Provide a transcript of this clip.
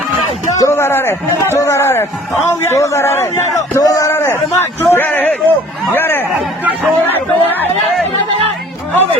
ကြိုးစားရတယ် ကြိုးစားရတယ် ကြိုးစားရတယ် ကြိုးစားရတယ်။ ရတယ်ဟေ့ ရတယ်။ ဟုတ်ပြီ။